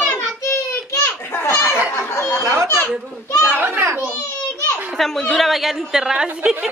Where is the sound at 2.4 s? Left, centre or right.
Right.